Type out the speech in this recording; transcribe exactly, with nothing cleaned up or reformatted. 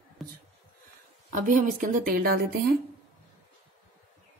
अभी हम इसके अंदर तेल डाल देते हैं।